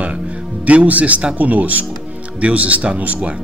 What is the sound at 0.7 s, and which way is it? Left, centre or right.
Speech, right.